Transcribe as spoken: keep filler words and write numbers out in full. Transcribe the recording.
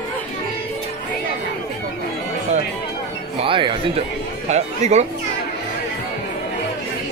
係，唔係頭先着，係啊，呢個咯。